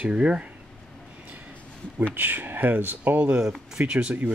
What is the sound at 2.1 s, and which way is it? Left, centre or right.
Speech, right.